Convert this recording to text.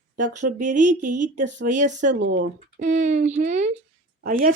Так що беріть і їдьте в своє село. Угу. А я